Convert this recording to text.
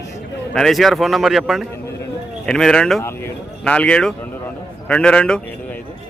నరేష్ గారు, phone number చెప్పండి. 824722.